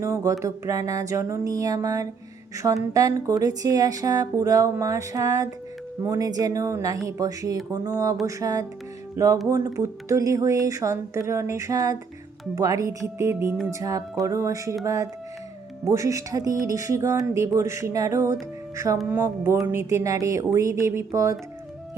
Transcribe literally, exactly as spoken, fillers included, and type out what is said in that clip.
গতপ্রাণা জননী আমার, সন্তান করেছে আশা পুরাও মা সাধ, মনে যেন নাহি পশে কোনো অবসাদ। লবণ পুত্তলি হয়ে সন্তরণে সাধ, বারিধিতে দিনু ঝাঁপ করো আশীর্বাদ। বশিষ্ঠাদি ঋষিগণ দেবর্ষি নারদ, সম্যক বর্ণিতে নারে ওই দেবীপদ।